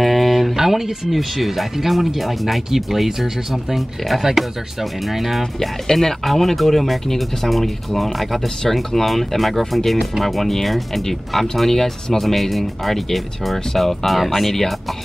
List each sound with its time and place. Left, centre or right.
0.0 s a sound: centre
0.6 s speech: centre
4.2 s speech: centre
5.4 s speech: centre